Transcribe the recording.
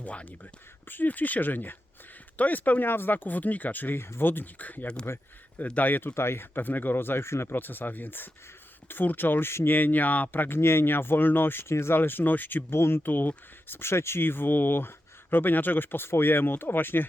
Zła niby. Przecież oczywiście, że nie. To jest pełnia w znaku wodnika, czyli wodnik jakby daje tutaj pewnego rodzaju silny proces, a więc twórcze olśnienia, pragnienia wolności, niezależności, buntu, sprzeciwu, robienia czegoś po swojemu. To właśnie.